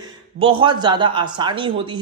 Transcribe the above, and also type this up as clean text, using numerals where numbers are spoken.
बहुत ज्यादा आसानी होती।